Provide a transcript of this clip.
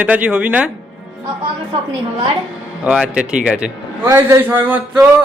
নেতাজি হবি না? আমার শখ নেই হওয়ার। ও আচ্ছা ঠিক আছে। ওই যে সবেমাত্র।